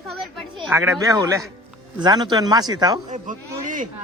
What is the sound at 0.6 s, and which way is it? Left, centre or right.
A man's voice, centre.